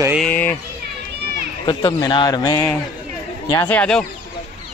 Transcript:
गए कुतुब मीनार में। यहाँ से आ जाओ।